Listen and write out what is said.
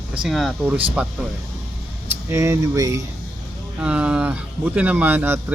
Kasi nga tourist spot to eh. Anyway, buti naman at